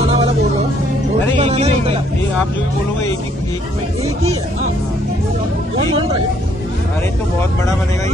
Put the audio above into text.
वाला बोल रहा हूँ। अरे एक ही नहीं, ये आप जो भी बोलोगे एक ही, एक में। एक ही है, हाँ। 100। अरे तो बहुत बड़ा बनेगा।